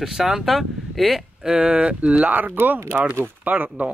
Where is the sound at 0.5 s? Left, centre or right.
Centre.